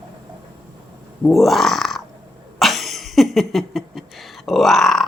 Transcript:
Wow. Wow.